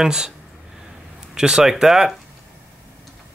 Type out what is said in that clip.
Just like that.